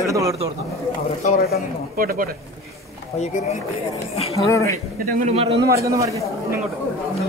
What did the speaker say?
എടുത്തോളൂ, എടുത്തോ, എടുത്തോ. പോട്ടെ പോട്ടെ. അങ്ങോട്ട് മാറി, ഒന്ന് മാറി, ഒന്ന് മാറി, ഇങ്ങോട്ട്.